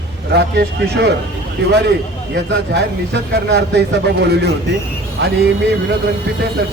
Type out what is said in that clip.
राकेश किशोर तिवारी याचा जाहीर निषेध करण्यार्थ ही सभा बोलवली होती आणि मी विनोद रणपिसे.